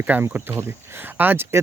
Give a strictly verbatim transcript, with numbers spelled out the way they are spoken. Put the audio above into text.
কায়েম করতে হবে। আজ।